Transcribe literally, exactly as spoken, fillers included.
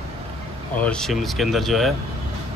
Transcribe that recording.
और शिम्स के अंदर जो है।